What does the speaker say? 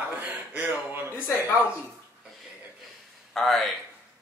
You don't wanna This ain't about me. Okay. All right.